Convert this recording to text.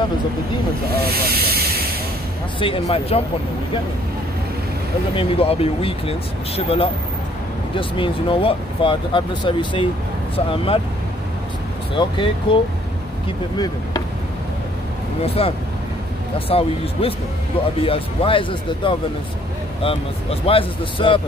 Of the demons that are around us. Satan might jump on them, you get me? Doesn't mean we gotta be weaklings, shivel up. It just means, you know what, if our adversary say something mad, say, okay, cool, keep it moving. You understand? That's how we use wisdom. You gotta be as wise as the dove and as wise as the serpent.